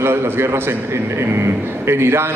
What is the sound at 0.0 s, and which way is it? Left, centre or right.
Speech, right.